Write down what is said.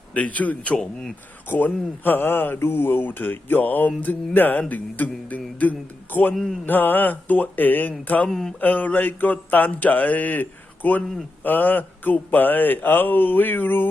ได้ชื่นชม ค้นหาดูเอาเธอยอมถึงนานดึงดึงดึงดึงค้นหาตัวเองทำอะไรก็ตามใจ ค้นหาเข้าไปเอาให้รู้